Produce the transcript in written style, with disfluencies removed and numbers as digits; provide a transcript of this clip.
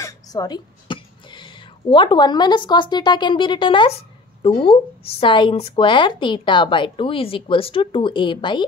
Sorry. What 1 minus cos theta can be written as? 2 sin square theta by 2 is equals to 2a by